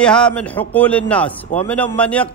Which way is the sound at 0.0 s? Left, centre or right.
Centre.